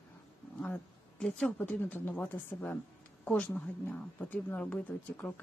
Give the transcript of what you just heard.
Для цього потрібно тренувати себе кожного дня. Потрібно робити ті кроки.